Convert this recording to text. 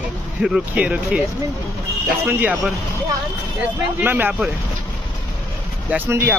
रुकिए रुकिए जैस्मिन जी यहाँ पर, मैम यहाँ पर, जैस्मिन जी यहाँ।